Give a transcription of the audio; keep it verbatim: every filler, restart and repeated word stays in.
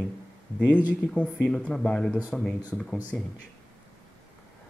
Desde que confie no trabalho da sua mente subconsciente.